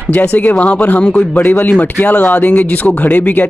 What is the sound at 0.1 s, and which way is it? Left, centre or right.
Speech, left.